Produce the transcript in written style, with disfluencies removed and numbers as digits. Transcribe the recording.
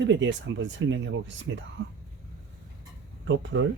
에 대해서 한번 설명해 보겠습니다. 로프를.